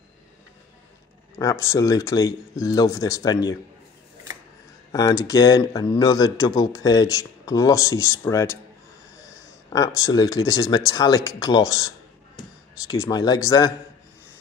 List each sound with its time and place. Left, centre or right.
1.3 s speech: centre
4.9 s speech: centre
9.7 s speech: centre